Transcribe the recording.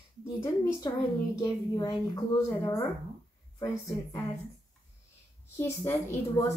Didn't Mr. Henry give you any clues at all? Francine asked. He said it was.